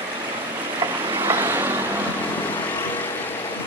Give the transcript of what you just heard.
(no speech)